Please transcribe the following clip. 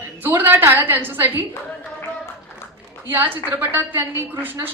जोरदार टाळ्या त्यांच्यासाठी. या चित्रपटात त्यांनी कृष्ण.